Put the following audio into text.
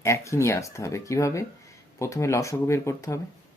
একই নিয়ে আসতে হবে। কিভাবে? প্রথমে লসাগু বের করতে হবে।